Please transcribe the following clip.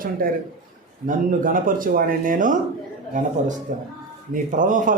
ఉంటారు. నన్ను గణపరచు వాడిని నేను గణపరుస్తాను. నీ ప్రథమ ఫలం.